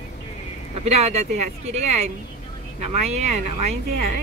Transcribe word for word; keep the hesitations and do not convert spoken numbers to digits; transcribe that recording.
Tapi dah, dah sihat sikit dia kan. Nak main kan, nak main sihat.